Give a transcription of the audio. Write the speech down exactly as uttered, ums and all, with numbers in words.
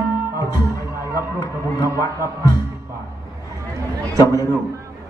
เข้าสู่ภายในครับร่วมทำบุญทางวัดครับห้าสิบบาท จบไปแล้วลูก